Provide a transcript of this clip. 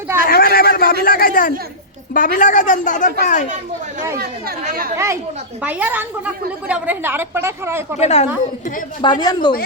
এবার এবার ভাবি লাগাই দেন, ভাবি লাগাই দেন দাদার পায়ে। এই ভাইয়ার আনবো না খুলে করে আবার এখানে আরেক পাড়া খাড়ায় করে। কেডা আনবো? ভাবি আনবো।